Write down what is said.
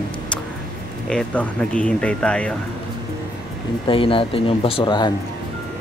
Eto, naghihintay tayo. Hintayin natin yung basurahan.